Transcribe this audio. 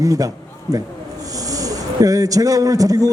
네. 제가 오늘 드리고.